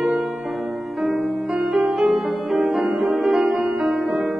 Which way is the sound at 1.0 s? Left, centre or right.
Centre.